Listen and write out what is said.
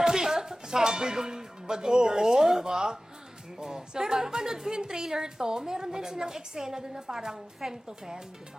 Sabi nung Bading Girls, di ba? Oo. Pero So, parang, napanood ko yung trailer to, meron din silang eksena doon na parang femme to femme, di ba?